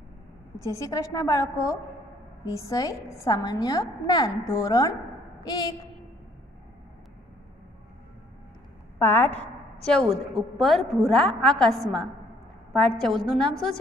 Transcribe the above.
જય શ્રી કૃષ્ણ બાળકો. વિષય સામાન્ય જ્ઞાન, ધોરણ 1, પાઠ 14, ઉપર ભૂરા આકાશમાં. પાઠ 14નું નામ શું છે?